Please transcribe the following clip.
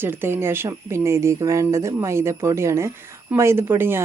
എടുത്തതിന് ശേഷം പിന്നെ ഇതിലേക്ക് വേണ്ടത് മൈദപ്പൊടിയാണ്. മൈദപ്പൊടി ഞാൻ